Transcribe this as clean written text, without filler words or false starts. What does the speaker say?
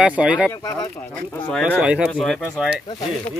ลาสอยครับ ปลาสอย ปลาสอยครับ ปลาสอย ปลาสอย